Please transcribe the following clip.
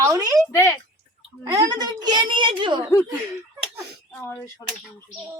খাওনি? দে। আরে না, তুমি খেয়ে নিয়েছো। আমার ওই সলের।